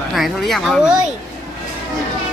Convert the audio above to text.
ไหนโทรอยาก เอาเว้ย